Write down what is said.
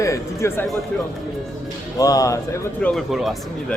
드디어 사이버트럭, 와, 사이버트럭을 보러 왔습니다.